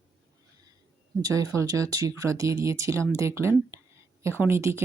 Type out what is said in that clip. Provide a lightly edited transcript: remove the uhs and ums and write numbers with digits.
জয়ফল জয়ত্রী গুঁড়া দিয়ে দিয়েছিলাম, দেখলেন। এখন এদিকে।